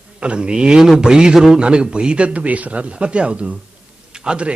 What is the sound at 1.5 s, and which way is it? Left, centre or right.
A man's voice, right.